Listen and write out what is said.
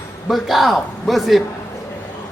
เบอร์ 9 เบอร์ 10